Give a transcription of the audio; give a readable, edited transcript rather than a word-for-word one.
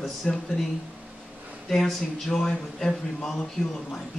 A symphony, dancing joy with every molecule of my being.